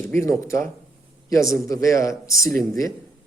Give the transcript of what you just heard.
Bir nokta yazıldı veya silindi.